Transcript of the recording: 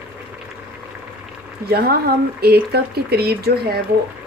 यहाँ हम 1 कप के करीब जो है वो